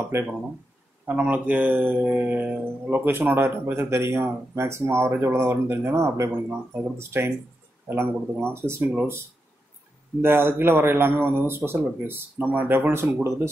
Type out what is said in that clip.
Apply பண்ணணும். நம்மளுக்கு லொக்கேஷனோட temperature தெரியும், மேக்ஸிமம் ஆவரேஜ் எவ்வளோ தான் வரும்னு தெரிஞ்சாலும் அப்ளை பண்ணிக்கலாம். அதுக்கடுத்து ஸ்ட்ரெயின் எல்லாமே கொடுத்துக்கலாம். சிஸ்மிக் லோட்ஸ், இந்த அதுக்கு கீழே வர எல்லாமே வந்து ஸ்பெஷல் வெக்டர்ஸ். நம்ம டெஃபினேஷன் கொடுத்துட்டு.